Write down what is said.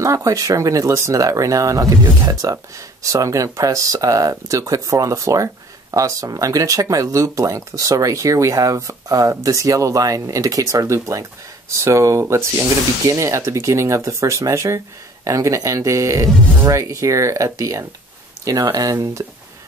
Not quite sure I'm going to listen to that right now, and I'll give you a heads up. So I'm going to press, do a quick 4 on the floor. Awesome. I'm going to check my loop length. So right here we have this yellow line indicates our loop length. So let's see, I'm going to begin it at the beginning of the first measure, and I'm going to end it right here at the end. You know, and